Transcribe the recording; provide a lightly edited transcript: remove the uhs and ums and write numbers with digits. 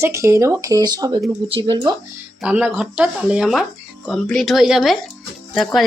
খেয়ে নেবো, খেয়ে সব এগুলো গুছিয়ে ফেলবো রান্নাঘরটা, তাহলে আমার কমপ্লিট হয়ে যাবে। দেখো।